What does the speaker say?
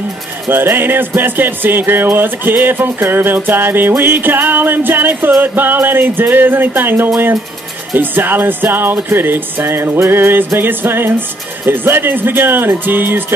But ain't his best kept secret was a kid from Kerrville Tivy. We call him Johnny Football, and he does anything to win. He silenced all the critics, and we're his biggest fans. His legend's begun in TU's.